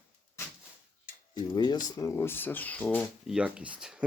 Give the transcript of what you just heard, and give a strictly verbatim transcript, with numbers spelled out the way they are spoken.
І вияснилося, що якість.